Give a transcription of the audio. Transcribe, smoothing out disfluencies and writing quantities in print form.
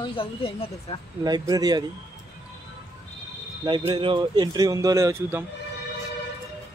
Library అది. లైబ్రరీలో entry ఉందో లేదో చూద్దాం.